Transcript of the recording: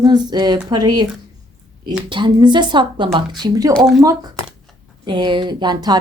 Parayı kendinize saklamak, cimri olmak, yani.